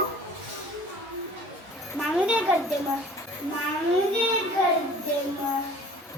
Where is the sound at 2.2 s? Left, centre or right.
Centre.